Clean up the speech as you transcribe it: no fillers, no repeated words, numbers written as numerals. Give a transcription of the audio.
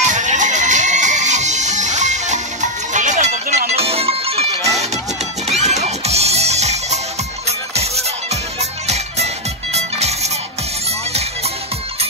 (no speech)